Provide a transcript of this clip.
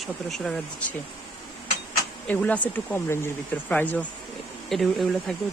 1700 টাকা দিচ্ছি। এগুলো আছে একটু কম রেঞ্জের ভিতরে, প্রাইস অফ এগুলো থাকবে।